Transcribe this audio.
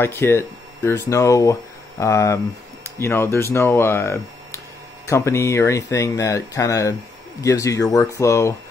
Kit. There's no, you know, there's no company or anything that kind of gives you your workflow.